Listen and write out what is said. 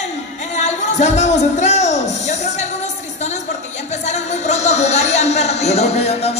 Algunos ya andamos entrados. Yo creo que algunos tristones porque ya empezaron muy pronto a jugar y han perdido. Yo creo que ya andamos.